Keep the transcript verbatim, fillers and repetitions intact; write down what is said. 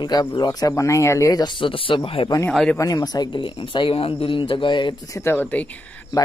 हल्का भ्लग चाहिँ बनाइहालेँ है, जस्तो तस्तो भए पनि। अहिले पनि म साइकल साइकलमा दुलिन्छ गएको थिएँ, तर त्यही।